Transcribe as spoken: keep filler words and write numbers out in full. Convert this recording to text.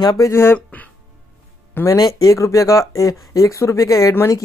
यहाँ पे जो है मैंने एक रुपये का एक सौ रुपये का एड मनी।